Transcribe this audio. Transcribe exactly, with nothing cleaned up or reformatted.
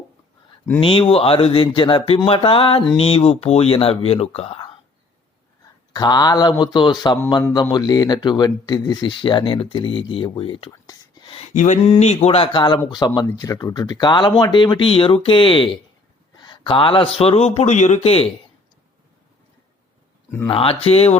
నీవు అరుదించిన పిమ్మట, నీవు పోయిన వెనుక. కాలముతో సంబంధము లేనటువంటిది శిష్య నేను తెలియజేయబోయేటువంటిది. ఇవన్నీ కూడా కాలముకు సంబంధించినటువంటి. కాలము అంటే ఏమిటి? ఎరుకే. కాలస్వరూపుడు ఎరుకే. నాచే.